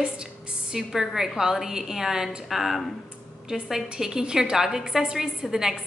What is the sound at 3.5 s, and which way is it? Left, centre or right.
A woman's voice, centre.